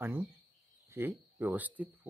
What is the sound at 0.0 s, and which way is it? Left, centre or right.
Speech, right.